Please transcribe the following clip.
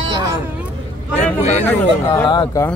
Es bueno. Ah, acá.